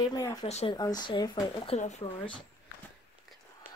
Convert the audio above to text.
Me after I said unsafe, right, look at the floors.